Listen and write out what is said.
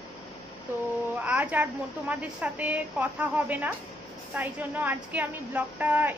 তো আজ আর তোমাদের সাথে কথা হবে না, তাই জন্য আজকে আমি ব্লগটা।